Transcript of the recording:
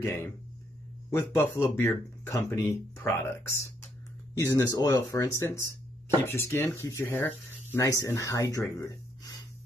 Game with Buffalo Beard Company products. Using this oil, for instance, keeps your skin, keeps your hair nice and hydrated.